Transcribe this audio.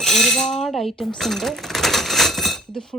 ഒരുപാട് ഐറ്റംസ് ഉണ്ട്. ഇത്.